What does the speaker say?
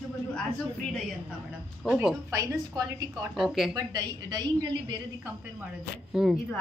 ಇದು ಬಂದು ಆಸೋ free dye ಅಂತ ಮೇಡಮ್. ಇದು finest quality cotton. But dyeing ಅಲ್ಲಿ ಬೇರೆದಕ್ಕೆ ಕಂಪೇರ್ ಮಾಡಿದ್ರೆ ಇದು.